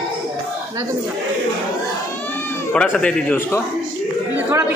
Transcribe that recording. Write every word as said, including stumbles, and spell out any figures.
थोड़ा सा दे दीजिए उसको। थोड़ा।